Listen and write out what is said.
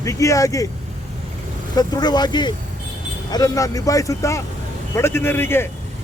ಬಿಗಿಯಾಗಿ ಸದೃಢವಾಗಿ ಅದನ್ನು ನಿಭಾಯಿಸುತ್ತಾ ಬಡ ಜನರಿಗೆ.